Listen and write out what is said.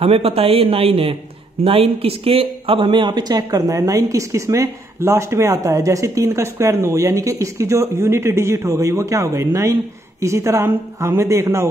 हमें पता है ये 9 है, 9 किसके, अब हमें यहाँ पे चेक करना है 9 किस किस में लास्ट में आता है। जैसे 3 का स्क्वायर 9, यानी कि इसकी जो यूनिट डिजिट हो गई वो क्या हो गई 9। इसी तरह हमें देखना होगा।